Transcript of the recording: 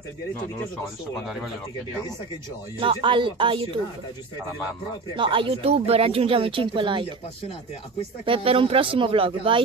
No, non lo so, adesso quando arriva glielo chiediamo. Pensa che gioia. No, a YouTube. Alla mamma. No, a YouTube raggiungiamo i 5 like. Per un prossimo vlog, vai.